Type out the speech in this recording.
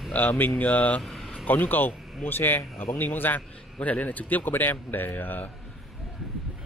Mình có nhu cầu mua xe ở Bắc Ninh, Bắc Giang có thể liên hệ trực tiếp qua bên em để.